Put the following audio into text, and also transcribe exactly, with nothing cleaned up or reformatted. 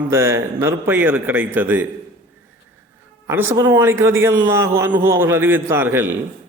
அந்த நற்பெயர் கிடைத்தது. அனஸ் இப்னு மாலிக் ரலியல்லாஹு அன்ஹு அவர்கள் அறிவித்தார்கள்.